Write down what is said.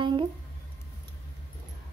आएंगे।